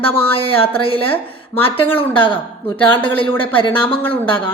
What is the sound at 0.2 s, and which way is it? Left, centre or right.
Speech, left.